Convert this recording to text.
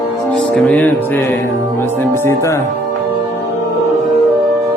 Kami ngayon kasi umalis na yung bisita.